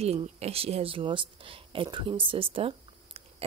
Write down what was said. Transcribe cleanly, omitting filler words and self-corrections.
As she has lost a twin sister.